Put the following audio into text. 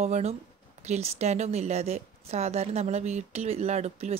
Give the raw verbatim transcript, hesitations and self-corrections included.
ഓവണും grill സ്റ്റാൻഡും ഒന്നും ഇല്ലാതെ സാധാരണ നമ്മളെ വീട്ടിലുള്ള അടുപ്പിൽ.